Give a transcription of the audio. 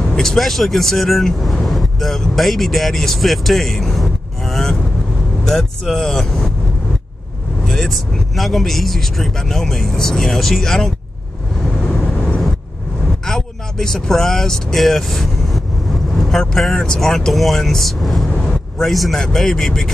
Especially considering the baby daddy is 15. All right. That's, it's not going to be easy street by no means. You know, I will not be surprised if her parents aren't the ones raising that baby, because